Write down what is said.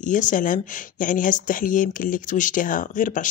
يا سلام. يعني هاد التحلية يمكن لك توجديها غير ب